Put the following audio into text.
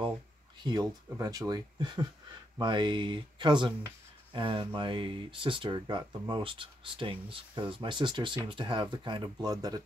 All healed eventually. My cousin and my sister got the most stings because my sister seems to have the kind of blood that